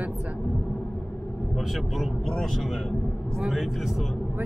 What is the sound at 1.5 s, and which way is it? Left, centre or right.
Speech, centre.